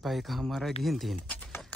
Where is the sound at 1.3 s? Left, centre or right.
Centre.